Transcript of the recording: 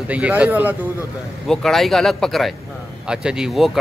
ये कढ़ाई वाला दूध होता है, वो कढ़ाई का अलग पक रहा है। हाँ। अच्छा जी, वो।